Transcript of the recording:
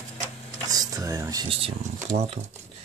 Ставим системную плату.